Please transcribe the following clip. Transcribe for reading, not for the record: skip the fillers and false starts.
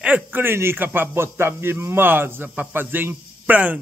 É clínica para botar mimosa, para fazer implante.